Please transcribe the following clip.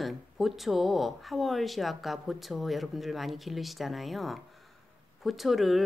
보초, 하월시화과 보초 여러분들 많이 기르시잖아요. 보초를